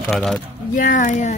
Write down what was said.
Try that. Yeah.